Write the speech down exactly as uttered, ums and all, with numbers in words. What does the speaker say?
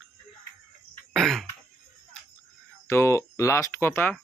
তো লাস্ট কথা।